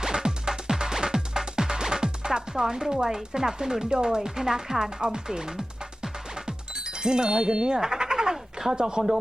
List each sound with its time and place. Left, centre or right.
0.0 s music: centre
3.2 s speech: centre
4.9 s music: right
7.9 s a sound: right
8.7 s speech: right